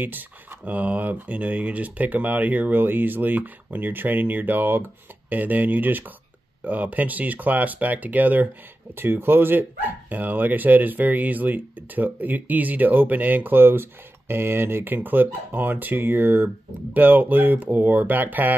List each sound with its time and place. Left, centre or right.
0.7 s speech: right